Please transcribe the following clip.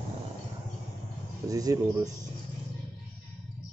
Nah, posisi lurus.